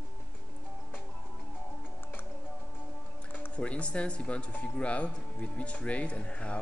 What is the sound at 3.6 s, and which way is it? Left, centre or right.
Speech, left.